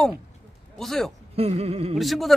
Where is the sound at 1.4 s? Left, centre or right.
Right.